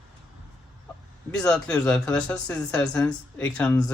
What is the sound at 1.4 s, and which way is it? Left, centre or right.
Speech, centre.